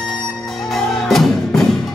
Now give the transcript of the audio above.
(no speech)